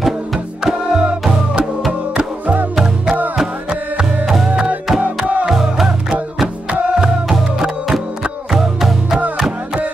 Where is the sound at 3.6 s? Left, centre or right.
Right.